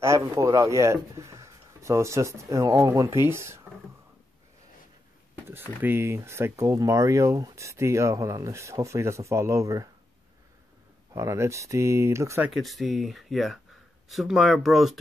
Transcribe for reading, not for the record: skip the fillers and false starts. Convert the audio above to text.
I haven't pulled it out yet. So it's just in all one piece. This would be, it's like Gold Mario. It's the, hold on, this hopefully it doesn't fall over. Hold on, it's the, looks like it's the, yeah, Super Mario Bros.